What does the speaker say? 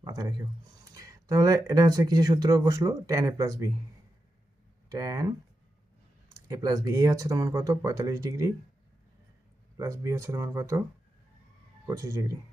মাথায় রেখেও। তাহলে এটা হচ্ছে কিসের সূত্র বসলো? Tan A plus B, tan A plus B. A হচ্ছে তোমার কত? 45 degree, plus B হচ্ছে তোমার কত? 25 ডিগ্রি।